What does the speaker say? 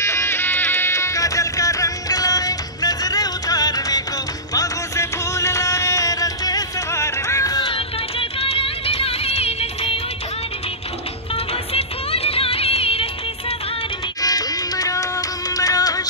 काजल का रंग लाए नजरें उतारने को, बागों से फूल लाए रास्ते संवारने को। काजल का रंग लाए नजरें उतारने को, बागों से फूल लाए रास्ते संवारने को। बुमरो बुमरो।